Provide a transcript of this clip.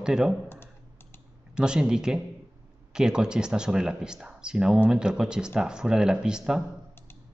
Nos indique que el coche está sobre la pista. Si en algún momento el coche está fuera de la pista,